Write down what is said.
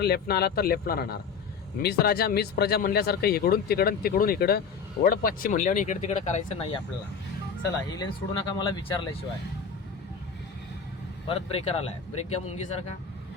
Lieutenant आला तर लेफ्टला राहणार. मीच राजा मीच प्रजा म्हणल्यासारखं इकडून तिकडं, तिकडून इकडं, वडपाचची म्हणल्यावर इकडे तिकडं करायचं नाही आपल्याला. चला, ही लेन सोडू नका मला विचारल्याशिवाय. परत ब्रेकर आलाय, ब्रेक घ्या मुंगीसारखा.